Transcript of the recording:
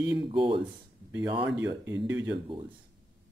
Team goals beyond your individual goals.